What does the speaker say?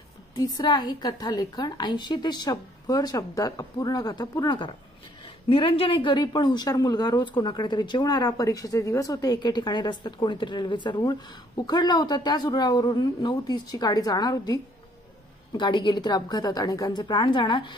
तिसरं आहे कथालेखन. 80 ते 100 शब्दात अपूर्ण कथा पूर्ण करा. निरंजन एक गरीब पण हुशार मुलगा, रोज कोणाकडे तरी जेवणारा. परीक्षेचे दिवस होते. एके ठिकाणी रस्त्यात कोणीतरी रेल्वेचा रूळ उखडला होता. त्याच रुळावरून 9:30ची गाडी जाणार होती. गाडी गेली तर अपघातात अनेकांचे प्राण जाणार.